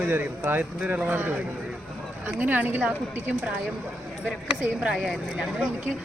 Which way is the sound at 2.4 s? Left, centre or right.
Right.